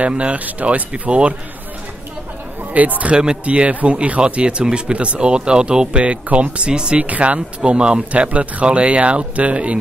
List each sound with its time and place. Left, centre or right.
0.1 s speech: right
2.7 s speech: right